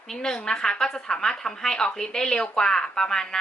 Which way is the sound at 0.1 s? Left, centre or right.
Centre.